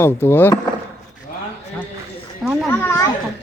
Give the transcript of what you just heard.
তোমার? আমার নাম সকাল।